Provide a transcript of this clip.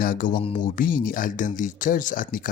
Ginagawang movie ni Alden Richards at ni